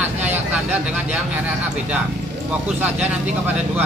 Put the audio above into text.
Yang standar dengan yang RRA beda. Fokus saja nanti kepada dua.